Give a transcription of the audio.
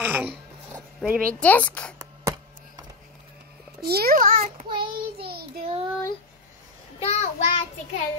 Really big disc. You are crazy, dude. Don't watch it.